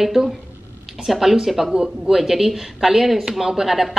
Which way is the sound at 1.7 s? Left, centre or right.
Right.